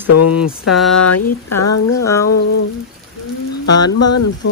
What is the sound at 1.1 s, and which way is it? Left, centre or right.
Speech, left.